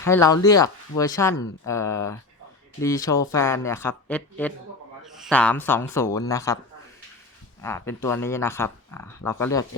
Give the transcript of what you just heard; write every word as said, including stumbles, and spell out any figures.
ให้เราเลือกเวอร์ชันเอ่อ Recho Fan เนี่ยครับ S S สามสองศูนย์ นะครับ อ่า เป็นตัวนี้นะครับ อ่า เราก็เลือก